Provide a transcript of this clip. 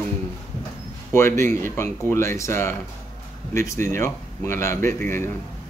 Pwedeng ipangkulay sa lips ninyo, mga labi, tingnan nyo.